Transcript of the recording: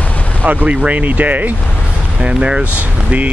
Ugly rainy day. And there's the